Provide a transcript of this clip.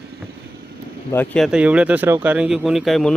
बाकी आता एवढ्यातच राहू, कारण की कोणी काय म्हणून.